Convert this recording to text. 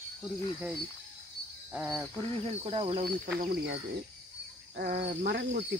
குருவிகள் கூட அவ்வளோன்னு சொல்ல முடியாது. மரங்கொத்தி.